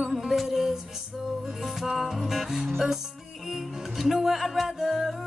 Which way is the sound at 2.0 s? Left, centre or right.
Centre.